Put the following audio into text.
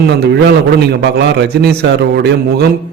அந்த விழாவில் கூட நீங்கள் பார்க்கலாம், ரஜினி சாரோடைய முகம்.